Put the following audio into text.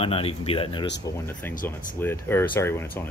Might not even be that noticeable when the thing's on its lid, or sorry, when it's on